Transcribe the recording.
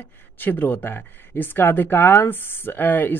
छिद्र होता है। इसका अधिकांश।